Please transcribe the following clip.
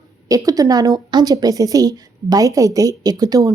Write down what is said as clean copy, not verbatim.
ఎక్కుతున్నాను అని చెప్పేసేసి బైక్ అయితే ఎక్కుతూ.